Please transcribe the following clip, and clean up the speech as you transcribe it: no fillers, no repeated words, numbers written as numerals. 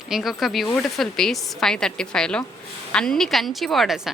ఇంకొక beautiful piece 535లో. అన్ని Kanchi borders.